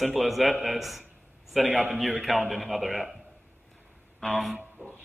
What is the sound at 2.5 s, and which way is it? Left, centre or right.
Speech, centre.